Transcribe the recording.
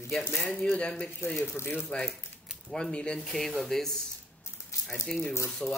You get ManU, then make sure you produce like 1 million case of this. I think it will sold.